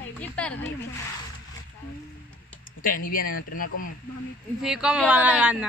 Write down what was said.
Y perdimos. Ustedes ni vienen a entrenar como. Sí, ¿cómo van a ganar?